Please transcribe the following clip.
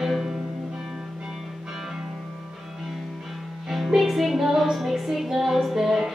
Mixed signals, that.